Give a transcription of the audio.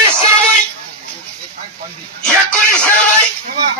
1900 रुपये, 1900 रुपये.